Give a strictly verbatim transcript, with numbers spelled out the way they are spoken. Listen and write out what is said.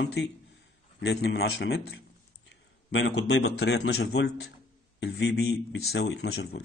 اللي هي اتنين من عشرة متر، بين قطبي بطارية اتناشر فولت، ال V B بتساوي اتناشر فولت.